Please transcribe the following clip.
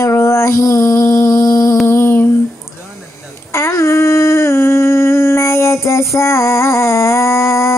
الرحيم. عم يتساءلون.